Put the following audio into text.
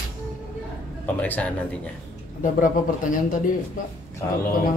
pemeriksaan nantinya. Ada berapa pertanyaan tadi, Pak? Kalau